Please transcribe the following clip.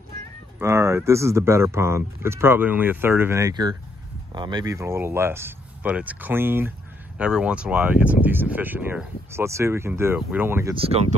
All right, this is the better pond. It's probably only a third of an acre, maybe even a little less, but it's clean. Every once in a while you get some decent fish in here. So let's see what we can do. We don't want to get skunked.